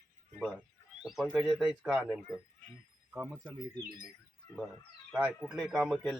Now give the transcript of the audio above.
बर, तर पंकजाताईच का नेमकं? कामं चांगली केलेली आहेत. बर, काय कुठले कामं केले?